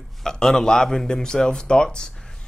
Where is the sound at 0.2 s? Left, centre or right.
Centre.